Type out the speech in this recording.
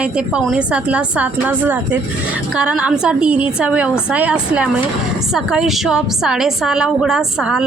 ते 6:45ला 7लाच जाते, कारण आमचा डेअरीचा व्यवसाय असल्यामुळे सकाळी शॉप 6:30ला उघडा, 6ला.